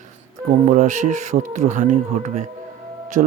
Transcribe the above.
কুম্ভ রাশির শত্রুহানি ঘটবে। চলে।